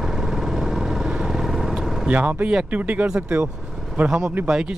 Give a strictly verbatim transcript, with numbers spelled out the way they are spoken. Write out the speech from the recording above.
यहाँ पे ये एक्टिविटी कर सकते हो, पर हम अपनी बाइक ही।